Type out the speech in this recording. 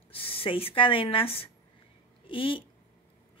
6 cadenas y